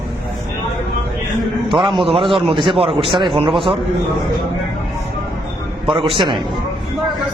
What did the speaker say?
তোমার আম্মু তোমার জন্ম দিছে, বড় করছে না? 15 বছর বড় করছে নাই? বড়।